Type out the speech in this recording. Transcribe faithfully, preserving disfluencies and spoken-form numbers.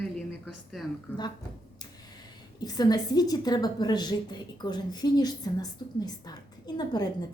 Ліни Костенко. Да. І все на світі треба пережити, і кожен фініш — це наступний старт. І наперед не.